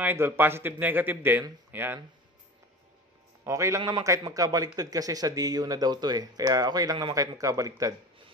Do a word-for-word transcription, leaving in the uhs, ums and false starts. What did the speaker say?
Idol, positive negative din. Ayan. Okay lang naman kahit magkabaligtad kasi sa D U na daw to eh. Kaya okay lang naman kahit magkabaligtad.